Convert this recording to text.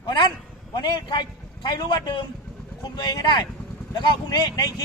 เพราะนั้นวันนี้ใครรู้ว่าดื่มคุมตัวเองให้ได้ แล้วก็พรุ่งนี้ใน